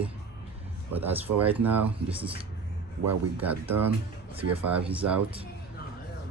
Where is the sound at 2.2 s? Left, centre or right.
Centre.